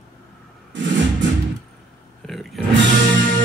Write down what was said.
There we go.